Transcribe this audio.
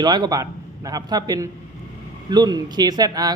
400 กว่าบาทนะครับ ถ้าเป็น รุ่น KZR